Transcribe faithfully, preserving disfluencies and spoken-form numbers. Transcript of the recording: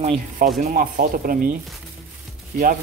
Fazendo uma falta pra mim. Que ave.